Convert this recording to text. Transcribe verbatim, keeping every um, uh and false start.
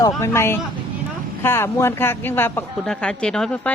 ออกใหม่ๆ ค่ะม่วนคักยังว่าปักคุณนะคะ เจน้อยไฟ